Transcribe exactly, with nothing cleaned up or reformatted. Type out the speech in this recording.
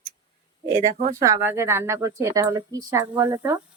এই দেখো সব আগে রান্না করছি, এটা হলো কি শাক বলো তো?